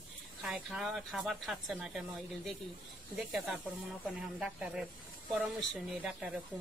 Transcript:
খায়, খাবার খাচ্ছে না কেন, এগুলো দেখি। দেখে তারপর মনে করেন এখন ডাক্তারের পরামর্শ নিয়ে ডাক্তারের ফোন।